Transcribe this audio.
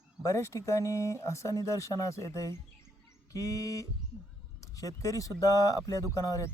बऱ्याच ठिकाणी असं निदर्शनास येत आहे की शेतकरीसुद्धा आपल्या दुकानावर येतात.